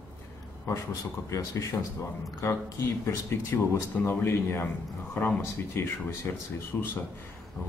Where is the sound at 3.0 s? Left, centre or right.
Left.